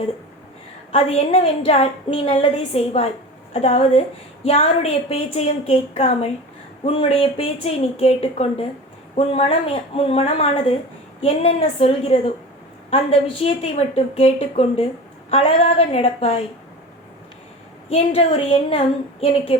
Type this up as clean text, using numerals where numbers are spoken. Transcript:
அது என்னவென்றால், நீ நல்லதை செய்வாய். அதாவது யாருடைய பேச்சையும் கேட்காமல் உன்னுடைய பேச்சை நீ கேட்டுக்கொண்டு உன் மனமானது என்னென்ன சொல்கிறதோ அந்த விஷயத்தை மட்டும் கேட்டுக்கொண்டு அழகாக நடப்பாய் என்ற ஒரு எண்ணம் எனக்கு.